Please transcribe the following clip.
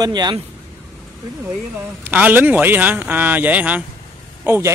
Binh vậy anh? Lính ngụy mà. À, lính ngụy hả? À vậy hả? Ồ vậy.